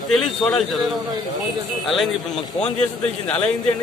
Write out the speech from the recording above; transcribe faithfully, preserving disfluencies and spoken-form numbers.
తెలియదు, చూడాలి సార్. అలా అయింది. ఇప్పుడు మాకు ఫోన్ చేస్తే తెలిసింది అలా అయింది.